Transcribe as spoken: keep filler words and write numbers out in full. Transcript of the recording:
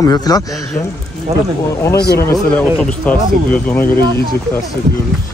Falan. Ona göre mesela otobüs tahsis ediyoruz, ona göre yiyecek tahsis ediyoruz.